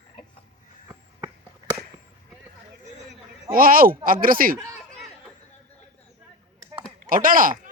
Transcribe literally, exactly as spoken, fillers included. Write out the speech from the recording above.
വാവ്, aggressive. ഔട്ടാണോ?